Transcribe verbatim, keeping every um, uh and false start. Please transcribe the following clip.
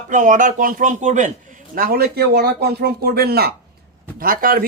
আপনারা order confirm করবেন, না হলে কেউ অর্ডার কনফার্ম করবেন না। ঢাকার।